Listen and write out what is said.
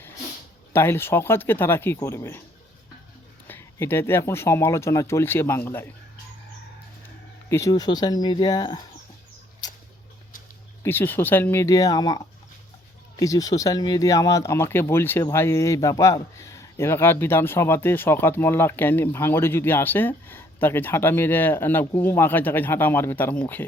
তাহলে শওকতকে তারা কি করবে? এটাতে এখন সমালোচনা চলছে বাংলায়। কিছু সোশ্যাল মিডিয়া আমাকে বলছে, ভাই এই ব্যাপার, এলাকার বিধানসভাতে শওকত মোল্লা কেন ভাঙড়ে যদি আসে তাকে ঝাঁটা মেরে না গুবু মাখায় তাকে ঝাঁটা মারবে তার মুখে।